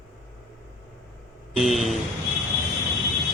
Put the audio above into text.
ఈ.